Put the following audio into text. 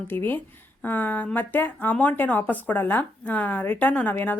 ಮತ್ತು ಅಮೌಂಟ್ ಏನು ವಾಪಸ್ ಕೊಡಲ್ಲ. ರಿಟರ್ನು ನಾವೇನಾದರೂ.